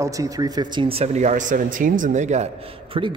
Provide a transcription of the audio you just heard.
LT315 70R17s, and they got pretty